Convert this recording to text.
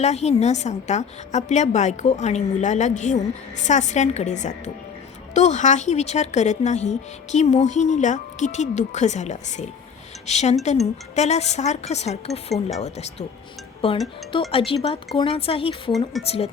न सांगता आपल्या बायको आणि मुलाला घेऊन सासऱ्यांकडे जातो. तो हाही विचार करत नाही की मोहिनीला किती दुःख झालं असेल. शंतनू त्याला सारखं सारखं फोन लावत असतो, पण तो अजिबात कोणाचाही फोन उचलत.